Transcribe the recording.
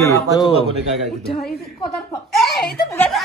Apa coba boneka kayak gitu? Udah, itu kotor banget. Itu bukan.